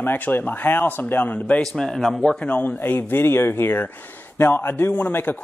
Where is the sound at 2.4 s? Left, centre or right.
Left.